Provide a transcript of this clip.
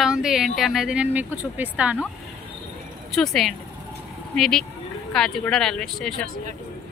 ఉంది ఏంటి అనేది నేను మీకు చూపిస్తాను, చూసేయండి. ఇది కాచిగూడ రైల్వే స్టేషన్.